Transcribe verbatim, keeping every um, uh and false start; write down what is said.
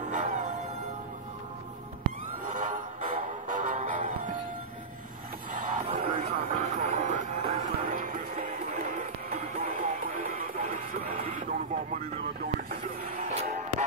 Game time better come correct. Ain't playing at your best, then you gonna get left. If it don't involve money, then I don't accept. If it don't involve money, then I don't accept.